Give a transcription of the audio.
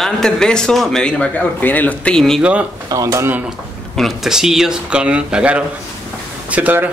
Antes de eso, me vine para acá porque vienen los técnicos a mandarnos unos tecillos con la Caro. ¿Cierto, Caro?